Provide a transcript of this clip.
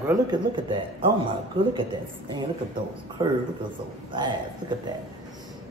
Girl, look at that. Oh my God, look at that skin. Look at those curves. Look at those thighs. Look at that.